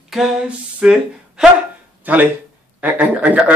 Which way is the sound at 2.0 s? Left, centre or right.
Right.